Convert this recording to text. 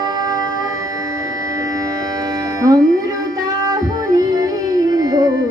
अमृताहुनी.